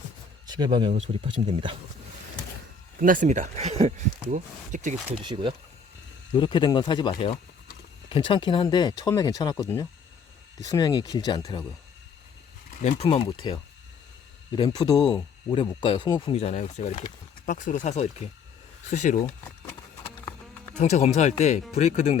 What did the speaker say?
시계 방향으로 조립하시면 됩니다. 끝났습니다. 그리고 찍찍이 붙여주시고요. 이렇게 된 건 사지 마세요. 괜찮긴 한데 처음에 괜찮았거든요. 수명이 길지 않더라고요. 램프만 못해요. 이 램프도 오래 못 가요. 소모품이잖아요. 그래서 제가 이렇게 박스로 사서 이렇게 수시로 자동차 검사할 때 브레이크 등.